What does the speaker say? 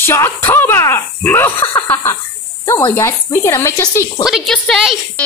Shocktober! Don't worry, guys, we're gonna make a sequel. What did you say?